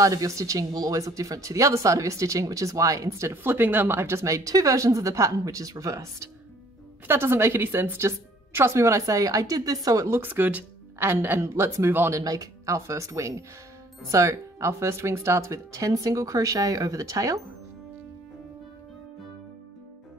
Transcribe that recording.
Of your stitching will always look different to the other side of your stitching, which is why instead of flipping them, I've just made two versions of the pattern, which is reversed. If that doesn't make any sense, just trust me when I say I did this so it looks good, and let's move on and make our first wing. So our first wing starts with 10 single crochet over the tail.